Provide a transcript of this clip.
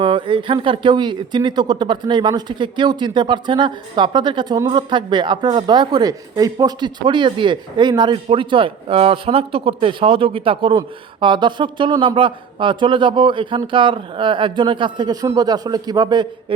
এখানকার কেউই চিহ্নিত করতে পারছে না, এই মানুষটিকে কেউ চিনতে পারছে না। তো আপনাদের কাছে অনুরোধ থাকবে, আপনারা দয়া করে এই পোস্টটি ছড়িয়ে দিয়ে এই নারীর পরিচয় শনাক্ত করতে সহযোগিতা করুন। দর্শক চলুন আমরা চলে যাব এখানকার একজনের কাছ থেকে শুনবো যে আসলে কিভাবে।